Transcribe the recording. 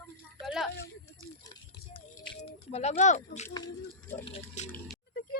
বলো বলো গো।